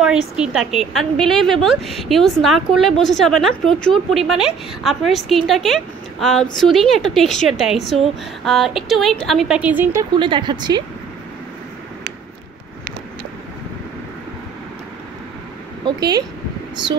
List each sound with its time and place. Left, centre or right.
0.0 s a woman's voice: centre
10.1 s speech: right
15.8 s speech: centre